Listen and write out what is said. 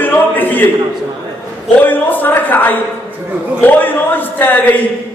Inoo bixiyey oo inoo saro kacay oo inoo istaagay.